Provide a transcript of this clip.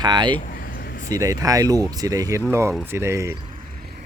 ขาย สิได้ถ่ายรูปสิได้เห็นน้องสิได้